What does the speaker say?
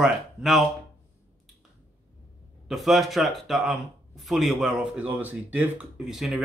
Right, now, the first track that I'm fully aware of is obviously DIVK. If you've seen the